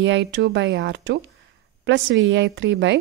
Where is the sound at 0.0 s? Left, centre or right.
Right.